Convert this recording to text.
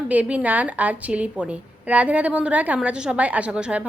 Baby নান আর chilli পনির। রাধে রাধে বন্ধুরা, কেমন আছো সবাই? আশা করি সবাই।